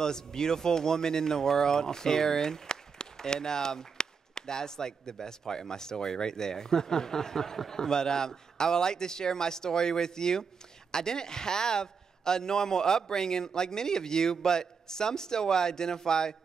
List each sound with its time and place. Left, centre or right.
0.0 s speech: centre